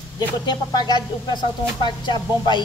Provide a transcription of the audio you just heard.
Dia que eu tenho para pagar, o pessoal toma a bomba aí.